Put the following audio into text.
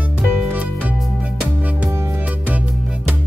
(no speech)